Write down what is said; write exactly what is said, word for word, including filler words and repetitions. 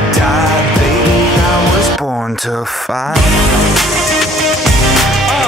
Die, baby, I was born to fight.